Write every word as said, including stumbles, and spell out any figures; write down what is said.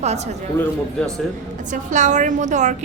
পাঁচ হাজার। ফুলের মধ্যে আছে। আচ্ছা, ফ্লাওয়ারের মধ্যে অর্কিড।